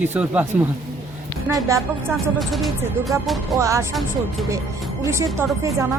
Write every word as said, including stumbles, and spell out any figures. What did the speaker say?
কিশোর পাসওয়ান। ঘটনায় ব্যাপক চাঞ্চল্য ছড়িয়েছে দুর্গাপুর ও আসানসোল জুড়ে। পুলিশের তরফে জানানো।